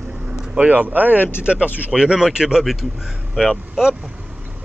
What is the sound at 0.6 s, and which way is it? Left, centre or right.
Speech, right.